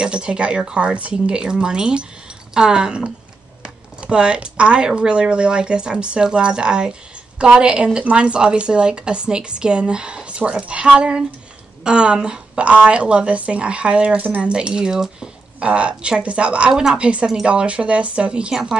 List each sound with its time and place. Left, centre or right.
0.0 s a woman's voice: right
12.6 s a woman's voice: right; by 15.2 s centre
15.6 s a woman's voice: right
18.5 s speech: centre